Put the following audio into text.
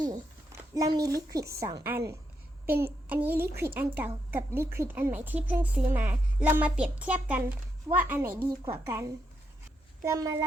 เรามี liquid 2 อัน เป็นอันนี้ liquid อันเก่ากับ liquid อันใหม่ที่เพิ่งซื้อมา เรามาเปรียบเทียบกันว่าอันไหนดีกว่ากัน เรามา